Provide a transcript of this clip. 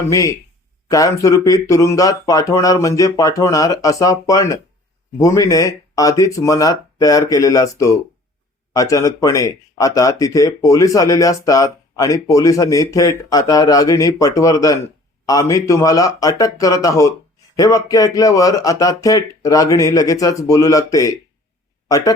मी कायमस्वरूपी तुरुंगात पाठवणार म्हणजे पाठवणार असा पण भूमीने आधीच मनात तयार केलेला असतो. अचानकपणे आता तिथे पोलीस आलेले असतात आणि पोलिसांनी थेट आता रागिणी पटवर्धन, आम्ही तुम्हाला अटक करत आहोत हे वाक्य ऐकल्यावर आता थेट रागिणी लगेचच बोलू लागते, अटक.